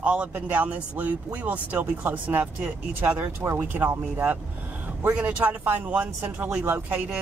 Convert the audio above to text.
All up and down this loop. We will still be close enough to each other to where we can all meet up. We're going to try to find one centrally located.